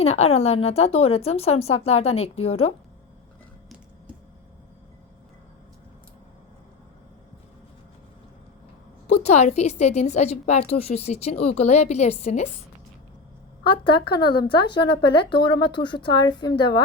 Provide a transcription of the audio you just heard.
Yine aralarına da doğradığım sarımsaklardan ekliyorum. Bu tarifi istediğiniz acı biber turşusu için uygulayabilirsiniz. Hatta kanalımda janapele doğrama turşu tarifim de var.